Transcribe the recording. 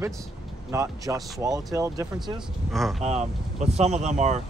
Not just swallowtail differences, but some of them are.